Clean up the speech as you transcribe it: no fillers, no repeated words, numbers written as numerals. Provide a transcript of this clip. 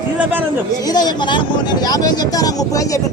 సీదా చెప్పు. మా నాయన, నేను 50,000 చెప్తా, నాకు 30,000 చెప్పి.